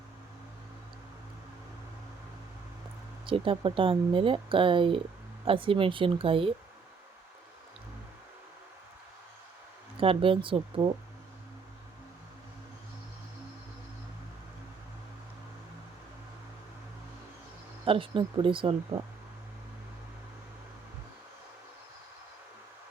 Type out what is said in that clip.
ಚಿಟಪಟ ಅಂದಮೇಲೆ ಹಸಿಮೆಣ್ಸಿನ್ಕಾಯಿ, ಕರ್ಬೇವಿನ ಸೊಪ್ಪು, ಅರಿಶಿನದ ಪುಡಿ ಸ್ವಲ್ಪ.